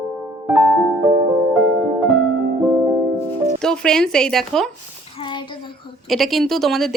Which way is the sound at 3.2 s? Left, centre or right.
Centre.